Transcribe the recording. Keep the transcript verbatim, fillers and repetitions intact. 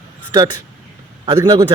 Start. அதுக்குன்னா கொஞ்சம்.